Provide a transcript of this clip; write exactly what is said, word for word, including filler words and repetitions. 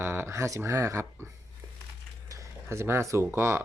ห้าสิบห้าครับ ห้าสิบห้า สูงก็